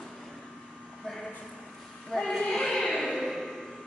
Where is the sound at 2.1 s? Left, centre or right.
Centre.